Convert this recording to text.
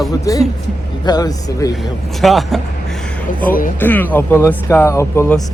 Води і дали вийняв. Так. Ополоска.